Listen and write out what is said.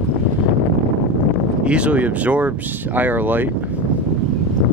Easily absorbs IR light.